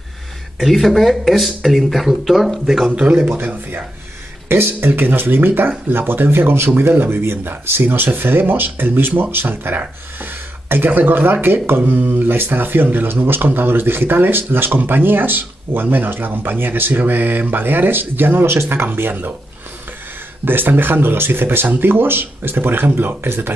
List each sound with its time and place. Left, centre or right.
0.6 s speech: centre
2.9 s speech: right
20.4 s speech: right